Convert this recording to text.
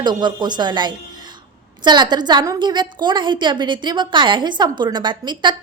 डोंगर कोसळलाय. चला तर जाणून घेऊयात कोण आहे ती अभिनेत्री व काय आहे संपूर्ण बातमी.